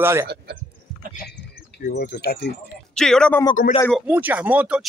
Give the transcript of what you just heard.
Dale. Qué voto está. Che, ahora vamos a comer algo. Muchas motos.